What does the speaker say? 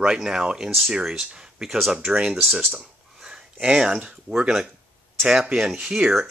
Right now in series because I've drained the system. And we're going to tap in here.